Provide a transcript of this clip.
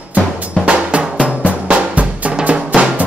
(no speech)